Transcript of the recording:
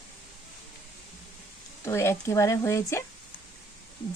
তো একেবারে হয়েছে।